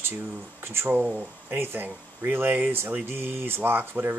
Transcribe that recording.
to control anything. Relays, LEDs, locks, whatever.